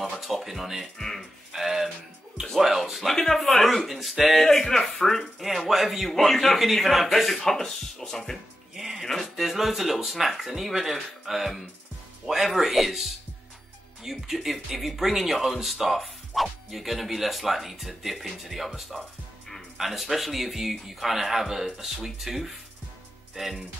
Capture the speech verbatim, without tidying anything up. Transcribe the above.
Other topping on it. Mm. Um, what else? Like You can have, like, fruit instead. Yeah, you can have fruit. Yeah, whatever you want. You Well, you can, have, you can have even have veg with hummus or something. You know? Yeah, just, there's loads of little snacks, and even if um, whatever it is, you if, if you bring in your own stuff, you're gonna be less likely to dip into the other stuff. Mm. And especially if you, you kinda have a, a sweet tooth, then